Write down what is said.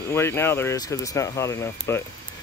Wait, now there is, because it's not hot enough, but.